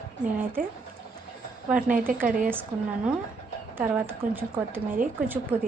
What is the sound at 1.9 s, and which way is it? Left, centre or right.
Speech, right.